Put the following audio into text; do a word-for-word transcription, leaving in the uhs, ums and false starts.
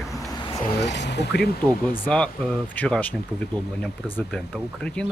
Е, Окрім того, за е, вчорашнім повідомленням президента України,